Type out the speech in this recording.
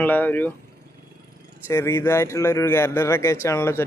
ഒരു ചെറിയതായിട്ടുള്ള ഒരു ഗർഡറൊക്കെ വെച്ചാണുള്ള.